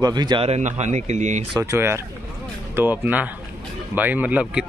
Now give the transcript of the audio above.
अभी जा रहे हैं नहाने के लिए, सोचो यार। तो अपना भाई मतलब कि।